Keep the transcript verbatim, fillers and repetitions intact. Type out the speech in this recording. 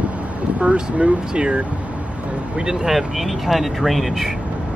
We first moved here, we didn't have any kind of drainage.